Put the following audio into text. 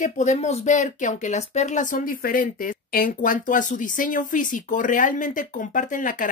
Que podemos ver que aunque las perlas son diferentes en cuanto a su diseño físico, realmente comparten la